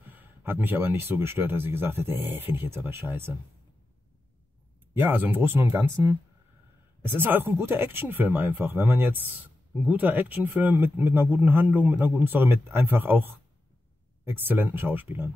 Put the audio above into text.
Hat mich aber nicht so gestört, dass ich gesagt hätte, finde ich jetzt aber scheiße. Ja, also im Großen und Ganzen, es ist auch ein guter Actionfilm einfach. Wenn man jetzt ein guter Actionfilm mit einer guten Handlung, mit einer guten Story, mit einfach auch exzellenten Schauspielern.